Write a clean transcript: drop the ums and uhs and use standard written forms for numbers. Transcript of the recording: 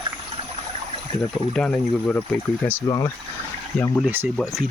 Kita dapat udang dan juga beberapa ekor ikan seluang lah yang boleh saya buat.